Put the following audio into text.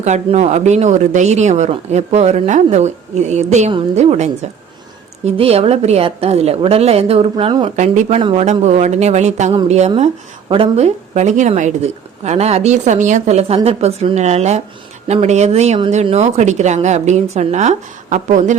காட்டணும் அப்படின்னு ஒரு தைரியம் வரும். எப்போ வரும்னா இந்த இதயம் வந்து உடைஞ்சா. இது எவ்வளோ பெரிய அர்த்தம். அதில் உடலில் எந்த உறுப்புனாலும் கண்டிப்பாக நம்ம உடம்பு உடனே வலி தாங்க முடியாமல் உடம்பு பலகீனமாயிடுது. ஆனால் அதே சமயம் சில சந்தர்ப்ப சூழ்நிலையால் நம்முடைய இதயம் வந்து நோக்கடிக்கிறாங்க அப்படின்னு சொன்னால் அப்போ வந்து.